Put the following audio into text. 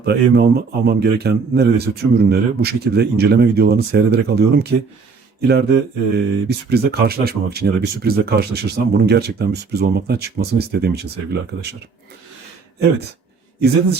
Evime almam gereken neredeyse tüm ürünleri bu şekilde inceleme videolarını seyrederek alıyorum ki ileride bir sürprizle karşılaşmamak için ya da bir sürprizle karşılaşırsam bunun gerçekten bir sürpriz olmaktan çıkmasını istediğim için sevgili arkadaşlar. Evet, izlediğiniz